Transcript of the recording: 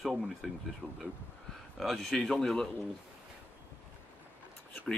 So many things this will do. As you see, it's only a little screen.